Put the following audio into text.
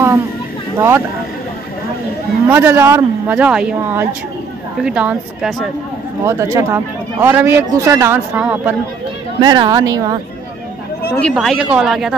बहुत मज़ेदार मज़ा आई वहाँ आज, क्योंकि डांस कैसे बहुत अच्छा था। और अभी एक दूसरा डांस था वहाँ पर, मैं रहा नहीं वहाँ क्योंकि भाई का कॉल आ गया था।